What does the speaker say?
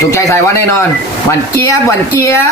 ถูกใจสายวัดแน่นอนหวานเจี๊ยบหวานเจี๊ยบ